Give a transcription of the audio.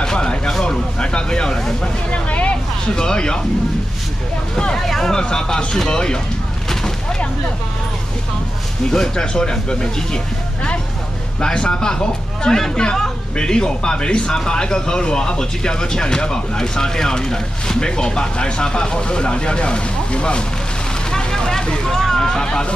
过来，羊肉炉，来大哥要来，赶快，四个而已哦。我看300四个而已哦。你可以再说两个，美金姐。来300块，这两鼎卖你500，卖你300，还阁考虑哦。啊，无这鼎阁请你好无？来三鼎你来，免500，来300块，好啦，了了，明白无？来300。